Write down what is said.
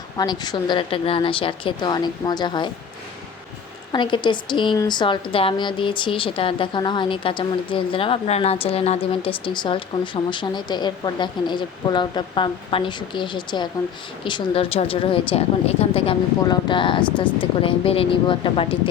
অনেক সুন্দর একটা ঘ্রাণ আসে আর খেতেও অনেক মজা হয়। অনেকে টেস্টিং সল্ট দেয়, আমিও দিয়েছি, সেটা দেখানো হয়নি, কাঁচামরিচ দিয়ে দিলাম। আপনারা না চাইলে না দেবেন টেস্টিং সল্ট, কোনো সমস্যা নেই। তো এরপর দেখেন এই যে পোলাওটা পানি শুকিয়ে এসেছে, এখন কি সুন্দর ঝরঝরে হয়েছে। এখন এখান থেকে আমি পোলাওটা আস্তে আস্তে করে বেড়ে নিব একটা বাটিতে।